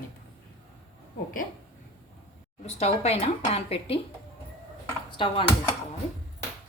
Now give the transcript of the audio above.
Okay, ఇప్పుడు stove పైన pan పెట్టి స్టవ్ ఆన్ చేసుకోవాలి.